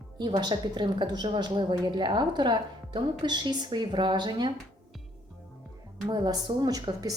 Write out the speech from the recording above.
І ваша підтримка дуже важлива є для автора, тому пишіть свої враження. Мила сумочка в.